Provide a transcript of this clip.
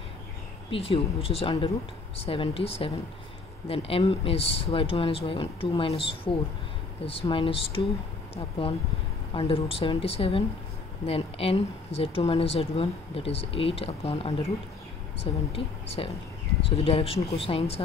PQ, which is under root 77. Then M is y2 minus y1, 2 minus 4 is minus 2 upon under root 77. Then N z2 minus z1, that is 8 upon under root 77. So the direction cosines.